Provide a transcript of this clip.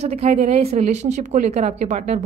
ऐसा दिखाई दे रहा है इस रिलेशनशिप को लेकर आपके पार्टनर।